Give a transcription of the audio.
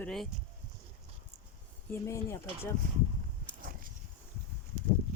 Göre yemeğini yapacağım.